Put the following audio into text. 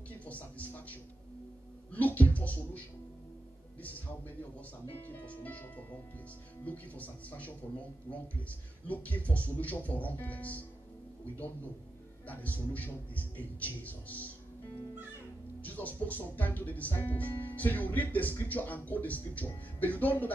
Looking for satisfaction, looking for solution. This is how many of us are looking for solution for wrong place, looking for satisfaction for wrong place, looking for solution for wrong place. We don't know that the solution is in Jesus. Jesus spoke some time to the disciples. So you read the scripture and quote the scripture, but you don't know that.